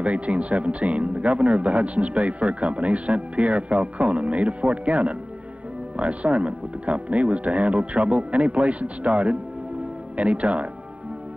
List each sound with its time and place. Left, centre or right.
0.0 s speech: right